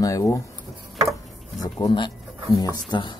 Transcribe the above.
На его законное место.